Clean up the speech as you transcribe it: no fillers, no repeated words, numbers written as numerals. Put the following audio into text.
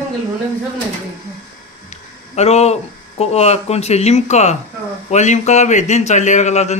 अरे वो कौन से लिमका, हाँ। वो लिमका का भेज दिन चले अगला दिन।